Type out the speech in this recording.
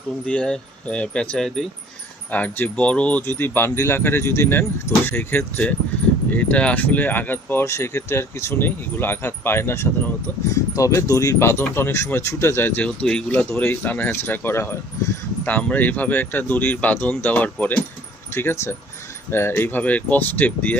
দিয়ে পেঁচায় দিই। আর যে বড় যদি বান্ডিল আকারে যদি নেন, তো সেই ক্ষেত্রে এটা আসলে আঘাত পাওয়ার সেক্ষেত্রে আর কিছু নেই, এগুলো আঘাত পায় না সাধারণত। তবে দড়ির বাঁধনটা অনেক সময় ছুটে যায়, যেহেতু এইগুলা ধরেই টানা হেঁচড়া করা হয়। তা আমরা এইভাবে একটা দড়ির বাঁধন দেওয়ার পরে, ঠিক আছে, এইভাবে কস্টেপ দিয়ে।